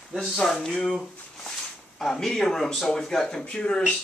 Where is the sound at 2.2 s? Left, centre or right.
Centre.